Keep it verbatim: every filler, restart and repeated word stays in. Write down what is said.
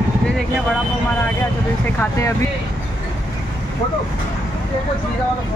ये देखिए वड़ा पाव हमारा आ गया, चलो इसे खाते हैं अभी।